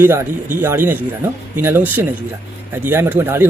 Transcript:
းတာဒီအရာလေးနဲ့ရွေးတာနော်။ဒီနှစ်လုံးရှစ်နဲ့ရွေးတာ။အဲဒီတိုင်းမထွန်းဒါလေး။